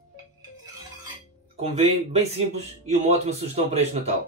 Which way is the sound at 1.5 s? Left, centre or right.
Centre.